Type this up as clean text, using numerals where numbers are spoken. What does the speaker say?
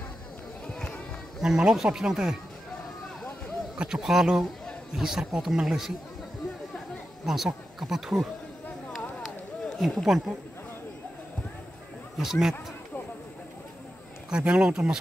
Non malomso aphi along te kachopha lo hi sarpo atum nanglesi bangso kapathu ingpu ponpo. Jasemet Karbi Anglong Autonomous.